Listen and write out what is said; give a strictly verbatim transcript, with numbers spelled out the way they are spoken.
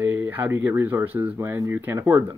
How do you get resources when you can't afford them?